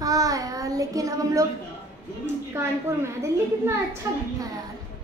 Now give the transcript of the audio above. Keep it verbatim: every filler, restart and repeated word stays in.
हाँ यार, लेकिन अब हम लोग कानपुर में हैं। दिल्ली कितना अच्छा लगता है यार।